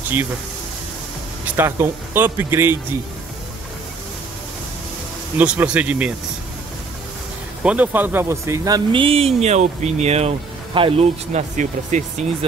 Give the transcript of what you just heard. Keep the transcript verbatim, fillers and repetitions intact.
Está com upgrade nos procedimentos. Quando eu falo pra vocês, na minha opinião, Hilux nasceu para ser cinza.